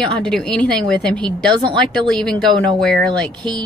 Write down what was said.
You don't have to do anything with him. He doesn't like to leave and go nowhere. Like, he